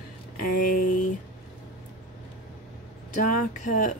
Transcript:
A darker